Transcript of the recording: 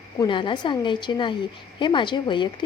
कुणाला सांगायचे नाही. हे माझे वैयक्तिक.